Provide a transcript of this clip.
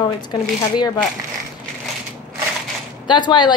It's going to be heavier, but that's why I like.